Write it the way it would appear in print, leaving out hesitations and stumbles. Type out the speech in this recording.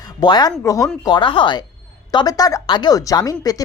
বয়ান গ্রহণ করা হয়, তবে তার আগেও জামিন পেতে।